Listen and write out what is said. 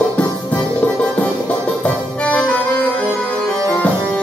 (no speech)